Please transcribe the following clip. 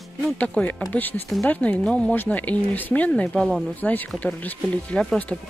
Ну, такой обычный, стандартный, но можно и не сменный баллон, вот знаете, который распылитель, а просто